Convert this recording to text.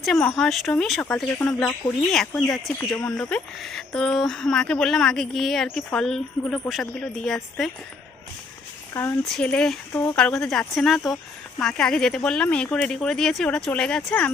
হচ্ছে মহাঅষ্টমী, সকাল থেকে কোনো ব্লগ করিনি, এখন যাচ্ছি পুজো মণ্ডপে। তো মাকে বললাম আগে গিয়ে আর কি ফলগুলো প্রসাদগুলো দিয়ে আসতে, কারণ ছেলে তো কারো কাছে যাচ্ছে না। তো মাকে আগে যেতে বললাম, মেয়েকেও রেডি করে দিয়েছি, ওরা চলে গেছে। আমি